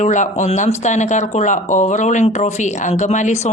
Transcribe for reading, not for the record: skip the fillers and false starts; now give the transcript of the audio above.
ഒന്നാം സ്ഥാനക്കാർക്കുള്ള ഓവറോളിംഗ് ട്രോഫി അങ്കമാലി.